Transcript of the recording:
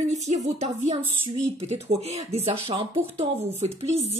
Planifiez votre vie ensuite, peut-être des achats importants, vous vous faites plaisir.